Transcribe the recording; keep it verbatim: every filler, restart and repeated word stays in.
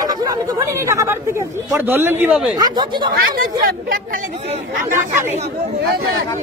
আমি তো বলিনি টাকা বাড়ি থেকে। পরে ধরলেন কিভাবে? হাত ধরছি তো, হাত ধরছি, ব্যাগ ফেলে দিছে। আপনার সামনে।